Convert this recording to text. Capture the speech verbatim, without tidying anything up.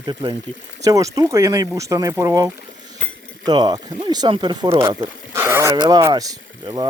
Тепленький. Ця ось штука, я неї був штани порвав. Так, ну і сам перфоратор. Давай, вилазь, вилазь.